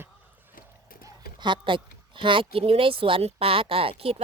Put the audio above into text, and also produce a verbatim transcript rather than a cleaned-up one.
ผักก็หากินอยู่ในสวนปลาก็คิด